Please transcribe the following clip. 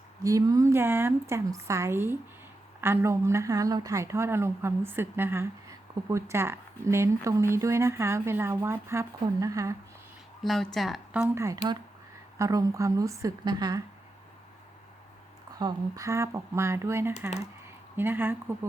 ยิ้มแย้มแจ่มใส อารมณ์นะคะ เราถ่ายทอดอารมณ์ความรู้สึกนะคะครูปูจะเน้นตรงนี้ด้วยนะคะ เวลาวาดภาพคนนะคะ เราจะต้องถ่ายทอดอารมณ์ความรู้สึกนะคะ ของภาพออกมาด้วยนะคะ นี่นะคะครูปู